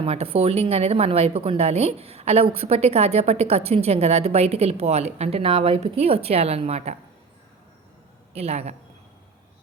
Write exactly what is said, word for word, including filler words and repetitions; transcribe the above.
అనమాట. ఫోల్డింగ్ అనేది మన వైపుకు ఉండాలి. అలా ఉక్సు పట్టి కాజా పట్టి ఖర్చు ఉంచాం కదా, అది బయటికి వెళ్ళిపోవాలి, అంటే నా వైపుకి వచ్చేయాలన్నమాట ఇలాగా.